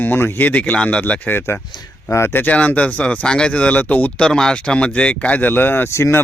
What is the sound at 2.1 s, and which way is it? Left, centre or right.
Speech, left.